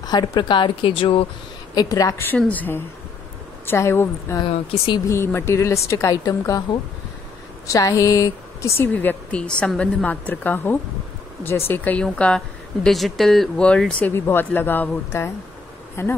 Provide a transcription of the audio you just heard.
हर प्रकार के जो अट्रैक्शंस हैं, चाहे वो किसी भी मटीरियलिस्टिक आइटम का हो, चाहे किसी भी व्यक्ति संबंध मात्र का हो। जैसे कईयों का डिजिटल वर्ल्ड से भी बहुत लगाव होता है, है ना।